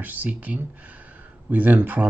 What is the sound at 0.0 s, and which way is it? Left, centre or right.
Speech, right.